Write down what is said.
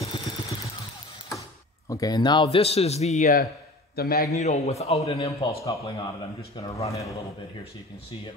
Okay, and now this is the magneto without an impulse coupling on it. I'm just going to run it a little bit here so you can see it.